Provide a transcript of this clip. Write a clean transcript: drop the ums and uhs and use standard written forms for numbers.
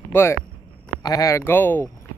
But I had a goal.